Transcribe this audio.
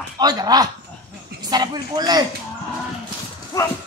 Oy, dara. Isa na puli.